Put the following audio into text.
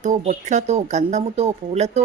బొట్లతో, గంధముతో, పూలతో.